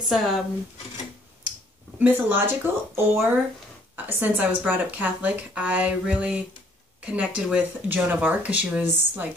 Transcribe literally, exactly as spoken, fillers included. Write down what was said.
It's um, mythological, or uh, since I was brought up Catholic, I really connected with Joan of Arc because she was like